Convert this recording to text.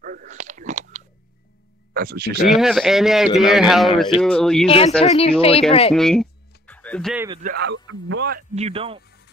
That's what she said. Do you have any idea how Razula will use this as fuel against me? David, what you don't.